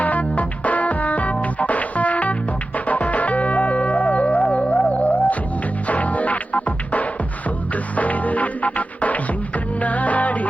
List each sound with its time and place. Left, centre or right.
0.0 s music: left